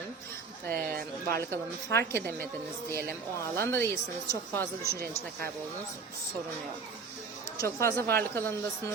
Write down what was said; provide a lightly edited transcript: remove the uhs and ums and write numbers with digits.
Varlık alanını fark edemediniz diyelim. O alanda değilsiniz. Çok fazla düşüncenin içinde kayboldunuz. Sorun yok. Çok fazla varlık alanındasınız.